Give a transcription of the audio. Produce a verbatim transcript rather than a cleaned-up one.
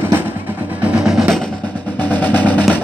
(no speech)